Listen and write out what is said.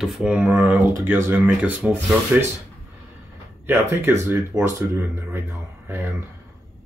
To form all together and make a smooth surface. Yeah, I think it worth to do it right now. And.